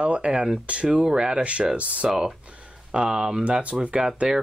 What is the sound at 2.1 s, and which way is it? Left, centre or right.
Speech, centre.